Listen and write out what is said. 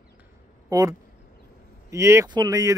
और ये एक फूल नहीं, ये।